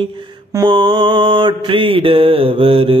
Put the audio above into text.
மாற்றிட.